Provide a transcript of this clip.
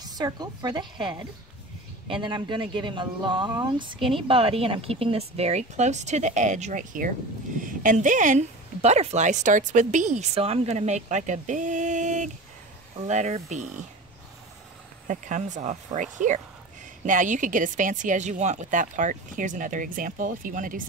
Circle for the head, and then I'm going to give him a long skinny body, and I'm keeping this very close to the edge right here. And then butterfly starts with B, so I'm going to make like a big letter B that comes off right here. Now you could get as fancy as you want with that part. Here's another example if you want to do